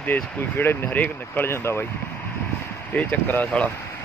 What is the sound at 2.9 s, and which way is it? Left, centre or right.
Speech, centre.